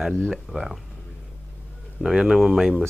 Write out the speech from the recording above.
Waaw. Non, yal na ma may ma.